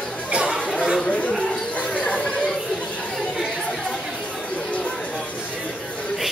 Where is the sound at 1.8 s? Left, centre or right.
Left.